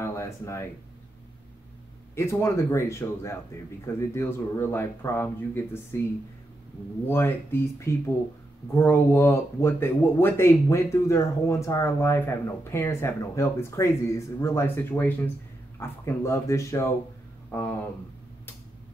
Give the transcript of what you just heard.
Last night. It's one of the greatest shows out there because it deals with real life problems. You get to see what these people grow up, what they went through their whole entire life, having no parents, having no help. It's crazy. It's real life situations. I fucking love this show.